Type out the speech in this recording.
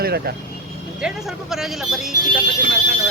ಹೇಳಿರಕ್ಕ? ಮಂಜಣ್ಣ ಸ್ವಲ್ಪ ಪರವಾಗಿಲ್ಲ, ಬರೀ ಕಿತಾಪತಿ ಮಾಡ್ಕೊಂಡು.